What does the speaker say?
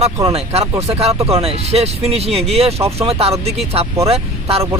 খারাপ করে নাই, খারাপ করছে, খারাপ তো করে নাই, শেষ ফিনিশিংয়ে গিয়ে সবসময় তার দিকেই চাপ পড়ে, তার উপর।